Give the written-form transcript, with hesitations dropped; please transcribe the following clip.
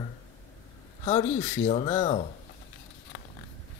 How do you feel now?